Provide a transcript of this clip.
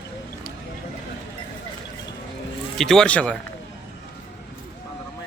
किती वर्षाचा आहे?